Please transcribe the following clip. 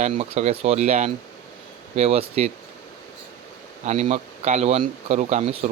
मग सगळे सोलल्यान व्यवस्थित आणि मग कालवण करूक आम्ही सुरू.